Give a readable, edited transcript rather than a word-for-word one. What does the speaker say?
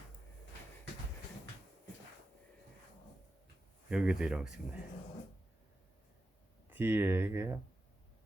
여기도 이렇습니다. 뒤에.